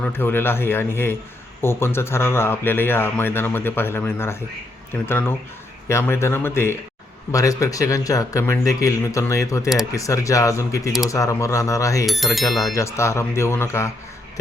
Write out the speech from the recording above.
ठेवलेला आहे आणि हे ओपनचा थरारा आपल्याला या मैदानामध्ये पाहायला मिळणार आहे. तर मित्रांनो, या मैदानामध्ये बऱ्याच प्रेक्षकांच्या कमेंट देखील मित्रांनो येत होत्या की सर्जा अजून किती दिवस आरामावर राहणार आहे, सर्जाला जास्त आराम देऊ नका.